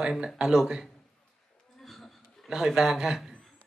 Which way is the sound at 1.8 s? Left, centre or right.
Centre.